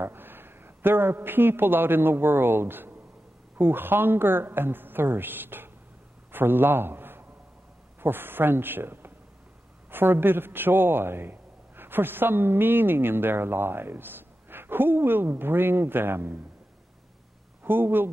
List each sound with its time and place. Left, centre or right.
0.0 s a man's voice: right
17.6 s a man's voice: right